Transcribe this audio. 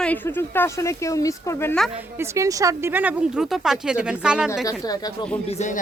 এই সুযোগটা আসলে কেউ মিস করবেন না। স্ক্রিনশট দিবেন এবং দ্রুত পাঠিয়ে দিবেন। কালার দেখেন। এক এক রকম ডিজাইন।